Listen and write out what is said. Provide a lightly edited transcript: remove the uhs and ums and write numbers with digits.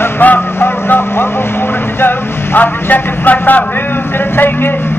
Parker's holding off, one more corner to go. After checking flags out, who's going to take it?